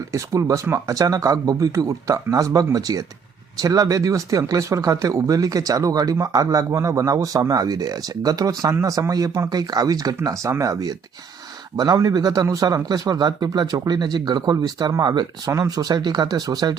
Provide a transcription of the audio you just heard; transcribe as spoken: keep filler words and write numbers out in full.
School બસમાં અચાનક આગ ભભૂકી ઉઠતા નાસભાગ મચી હતી. છેલ્લા બે દિવસથી અંકલેશ્વર ખાતે ઉભેલી કે ચાલુ ગાડીમાં આગ લાગવાના બનાવો સામે આવી રહ્યા છે. ગતરોજ સાંજના સમયે પણ કંઈક આવી જ ઘટના સામે આવી હતી. બનાવની વિગત અનુસાર, અંકલેશ્વર રાજપીપળા ચોકડી નજીક ગડખોલ વિસ્તારમાં આવેલ સોનમ સોસાયટી ખાતે સોસાયટી.